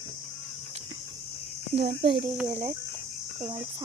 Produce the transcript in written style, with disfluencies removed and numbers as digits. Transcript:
दोन पहिरी गेलेत तुम्हाला.